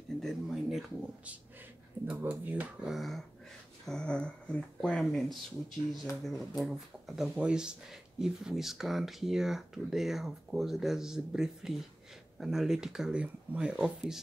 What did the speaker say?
And then MyNetworks and overview requirements which is available. Otherwise, if we scan here to there, of course, that's briefly analytically my office.